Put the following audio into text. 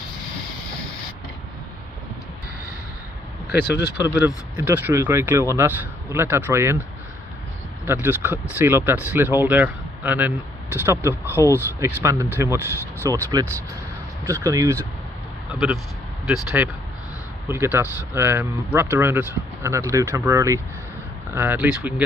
Okay, so just put a bit of industrial grade glue on that. We'll let that dry in. That'll just seal up that slit hole there, and then to stop the hose expanding too much so it splits, I'm just going to use a bit of this tape. We'll get that wrapped around it, and that'll do temporarily. At least we can get